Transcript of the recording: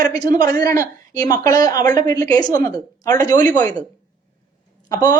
കരപ്പിച്ചു എന്ന് പറഞ്ഞതിനാണ് ഈ മക്കള് അവളുടെ പേരിൽ കേസ് വന്നത്, അവളുടെ ജോലി പോയത്. അപ്പോ.